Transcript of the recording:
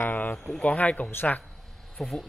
Cũng có hai cổng sạc phục vụ.